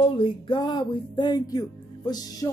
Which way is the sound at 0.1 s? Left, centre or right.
Left.